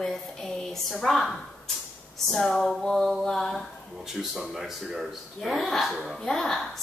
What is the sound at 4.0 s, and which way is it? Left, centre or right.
A woman's voice, centre.